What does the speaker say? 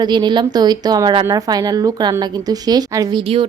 দিয়ে নিলাম। তো এই তো আমার রান্নার ফাইনাল লুক, রান্না কিন্তু শেষ। আর ভিডিও।